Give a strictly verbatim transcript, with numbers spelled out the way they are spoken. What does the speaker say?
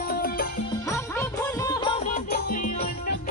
हमके भूला।